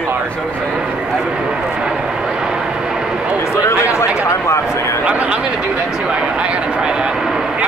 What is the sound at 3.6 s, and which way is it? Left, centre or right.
Speech, left.